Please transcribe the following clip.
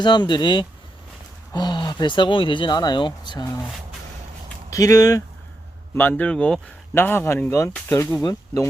사람들이 뱃사공이 되진 않아요. 자, 길을 만들고 나아가는 건 결국은